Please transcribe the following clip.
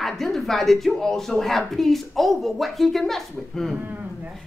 Identify that you also have peace over what he can mess with.